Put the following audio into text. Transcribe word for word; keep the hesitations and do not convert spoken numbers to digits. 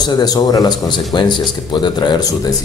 De sobra las consecuencias que puede traer su decisión.